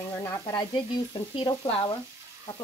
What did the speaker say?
Or not, but I did use some keto flour.